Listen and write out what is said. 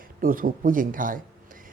ดูถูกผู้หญิงไทย